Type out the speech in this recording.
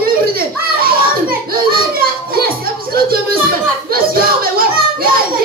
Everything. Yes, I'm not your best man. Yes, you are my wife. Yeah.